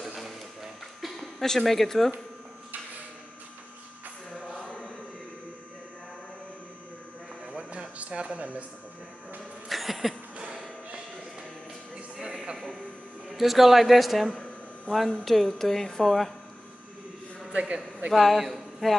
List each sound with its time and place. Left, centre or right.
0.0 s a sound: centre
1.4 s a woman's voice: centre
4.6 s chant: left
7.5 s a sound: right
9.7 s cough: centre
13.3 s a man's voice: centre
17.5 s a man's voice: right
18.1 s speech: centre